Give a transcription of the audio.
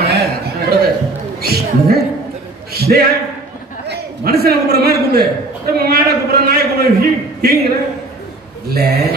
Brother. இல்லையா, மனுஷனை கூப்பிடுற மாதிரி கூப்பிடு. மாடை கூப்பிடுற, நாயை கூப்பிடுற, இல்ல.